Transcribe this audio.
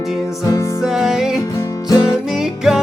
ที่สดใส จะมีกั